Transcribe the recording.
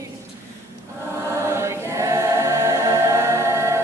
Again.